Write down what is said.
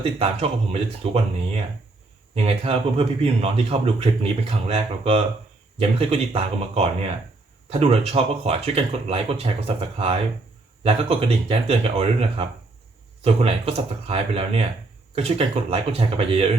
ติดตามช่องของผมมาจนถึงทุกวันนี้อะ ยังไงถ้าเพื่อนๆพี่ๆน้องๆที่เข้ามาดูคลิปนี้เป็นครั้งแรกแล้วก็ยังไม่เคยกดติดตามกันมาก่อนเนี่ย ถ้าดูแล้วชอบก็ขอช่วยกันกดไลค์กดแชร์กด subscribe และก็กดกระดิ่งแจ้งเตือนกันเอาไว้ด้วยนะครับ ส่วนคนไหนก็ subscribe ไปแล้วเนี่ย ก็ช่วยกันกดไลค์กดแชร์กันไปเยอะๆด้วย